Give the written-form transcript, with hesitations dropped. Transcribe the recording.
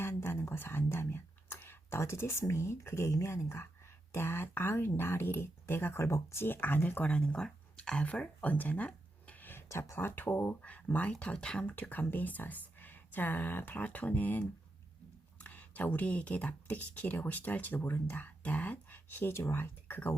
한다는 것을 안다면. Does this mean, 그게 의미하는가? That I will not eat it. 내가 그걸 먹지 않을 거라는 걸. Ever? 언제나? 자, Plato might attempt to convince us. 자, 플라토는 자, 우리에게 납득시키려고 시도할지도 모른다. That he is right. 그가